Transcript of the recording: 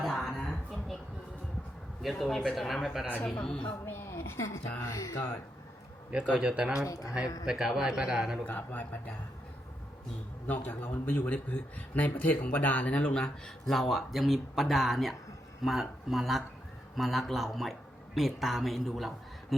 ดานะ เป็นเด็กดี เดี๋ยวโตจะไปตักน้ำให้ป้าดากิน เชื่อฟังพ่อแม่ ใช่ก็ เดี๋ยวโตจะตักน้ำให้ไปกราบไหว้ป้าดานะลูก กราบไหว้ป้าดา นี่นอกจากเราไปอยู่ในพื้นในประเทศของป้าดาเลยนะลูกนะ เราอ่ะยังมีป้าดาเนี่ยมารักเรามาเมตตามาเอ็นดูเราหนู